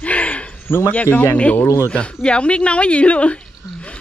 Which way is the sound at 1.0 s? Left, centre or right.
Left.